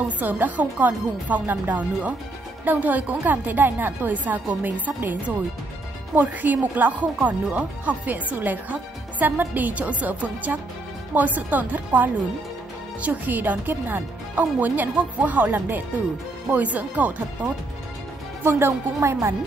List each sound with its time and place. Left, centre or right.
0.2 s a woman's voice: right
18.4 s speech: right